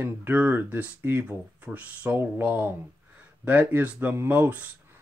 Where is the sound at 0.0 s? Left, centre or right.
Right.